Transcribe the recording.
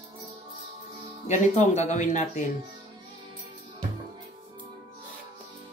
Ganito ang gagawin natin.